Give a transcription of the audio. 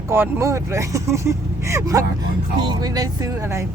ก่อนมืดเลย มาก่อนเขา พี่ไม่ได้ซื้ออะไร